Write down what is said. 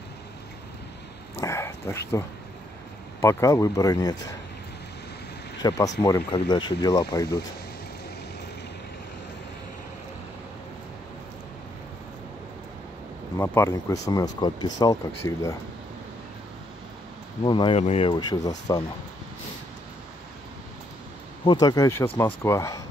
Так что пока выбора нет. Сейчас посмотрим, как дальше дела пойдут. Напарнику смс-ку отписал, как всегда. Ну, наверное, я его еще застану. Вот такая сейчас Москва.